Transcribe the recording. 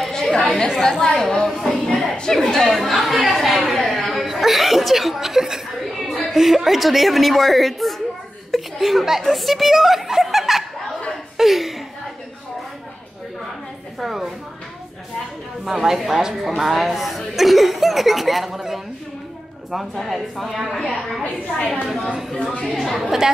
She done messed that thing up. She retarded. Rachel, do you have any words? Back to CPR. Bro, my life flashed before my eyes. How mad I would have been. As long as I had his phone. But that's